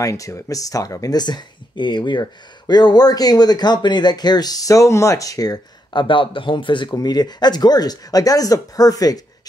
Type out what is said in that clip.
To it. Mrs. Taco. I mean, this, yeah, we are working with a company that cares so much here about the home physical media. That's gorgeous. Like, that is the perfect